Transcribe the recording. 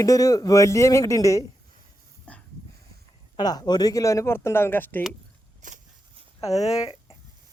ഒരു വലിയ മീൻ കിട്ടിയിട്ടുണ്ട്. ആടാ, 1 കിലോന് പുറത്തുണ്ടാവും കഷ്ടി. അത്.